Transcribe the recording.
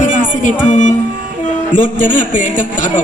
เพคะเสด็จพ่อ รจนาเป็นหยังจังตัดออ